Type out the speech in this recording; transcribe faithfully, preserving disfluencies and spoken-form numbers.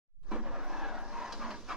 (no speech)